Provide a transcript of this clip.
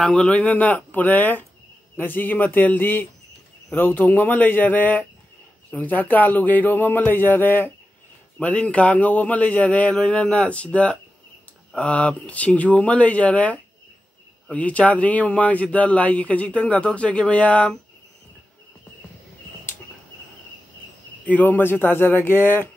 ꯃꯌꯥꯝꯒ ꯂꯣꯏꯅꯅ ꯄꯨꯔꯛꯑꯦ। ꯉꯁꯤꯒꯤ ꯃꯊꯦꯜꯗꯤ ꯔꯧ ꯊꯣꯡꯕ ꯑꯃ ꯂꯩꯖꯔꯦ, ꯌꯣꯡꯆꯥꯛꯀ ꯑꯂꯨꯒ ꯏꯔꯣꯝꯕ ꯑꯃ ꯂꯩꯖꯔꯦ, ꯃꯔꯤꯟꯈꯥ ꯉꯧꯕ ꯑꯃ ꯂꯩꯖꯔꯦ, ꯂꯣꯏꯅꯅ ꯁꯤꯗ ꯁꯤꯡꯖꯨ ꯑꯃ ꯂꯩꯖꯔꯦ। ꯍꯧꯖꯤꯛ ꯆꯥꯗ꯭ꯔꯤꯉꯩ ꯃꯃꯥꯡꯁꯤꯗ ꯂꯥꯏꯒꯤ ꯈꯖꯤꯛꯇꯪ ꯇꯥꯊꯣꯛꯆꯒꯦ ꯃꯌꯥꯝ। ꯏꯔꯣꯝꯕꯁꯨ ꯊꯥꯖꯔꯒꯦ।